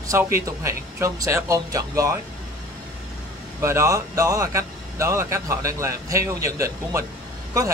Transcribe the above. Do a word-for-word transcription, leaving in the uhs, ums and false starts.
Sau khi tục hạn, Trump sẽ ôm trọn gói. Và đó đó là cách đó là cách họ đang làm theo nhận định của mình. Có thể.